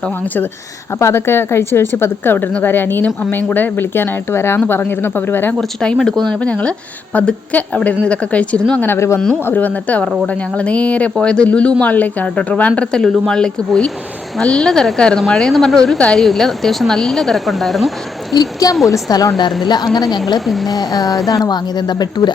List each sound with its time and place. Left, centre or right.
0.9 s a woman's voice: left
5.5 s speech: centre
6.4 s a woman's voice: centre
9.0 s speech: left
9.5 s a woman's voice: left; by 18.3 s centre
18.3 s a sound: left
19.6 s a woman's voice: left
20.7 s a sound: left
21.2 s speech: left